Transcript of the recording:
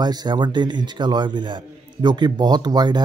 17 inch का alloy wheel है, जो कि बहुत वाइड है।